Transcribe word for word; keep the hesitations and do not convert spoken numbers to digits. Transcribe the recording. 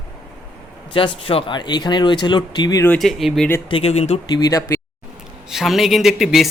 Just শখ। আর এইখানে রয়েছে হলো টিভি রয়েছে, এই বেডের থেকেও কিন্তু টিভিটা। সামনেই কিন্তু একটি বেস।